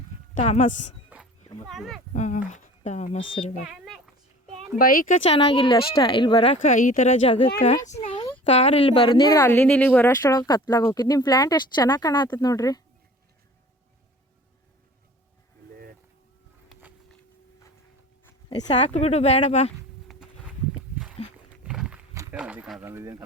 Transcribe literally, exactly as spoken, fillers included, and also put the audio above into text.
Thomas, ಹಾಂ, Thomas river. Bike ಚೆನ್ನಾಗಿಲ್ಲ ಅಷ್ಟ ಇಲ್ಲಿ ಬರಕ ಈ ಥರ ಜಾಗಕ್ಕೆ. ಕಾರ್ ಇಲ್ಲಿ ಬರ್ದಿದ್ರೆ ಅಲ್ಲಿಂದ ಇಲ್ಲಿಗೆ ಬರೋಷ್ಟ್ರೊಳಗೆ ಕತ್ಲಾಗ ಹೋಗಿದ್ದು. ನಿಮ್ಮ ಪ್ಲ್ಯಾಂಟ್ ಎಷ್ಟು ಚೆನ್ನಾಗಿ ಕಾಣತ್ತದ ನೋಡ್ರಿ. ಸಾಕು ಬಿಡು, ಬೇಡ ಬಾ.